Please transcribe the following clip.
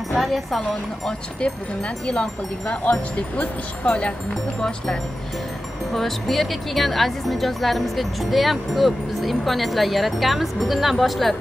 Asaliya salonini ochiq deb bugundan e'lon qildik va ochdik, o'z ish faoliyatimizni boshladik. Xo'sh, bu yerga kelgan aziz mijozlarimizga juda ham ko'p biz imkoniyatlar yaratganmiz. Bugundan boshlab.